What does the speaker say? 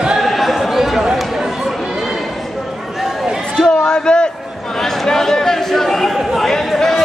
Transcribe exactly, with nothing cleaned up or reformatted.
Let's go, Ivan!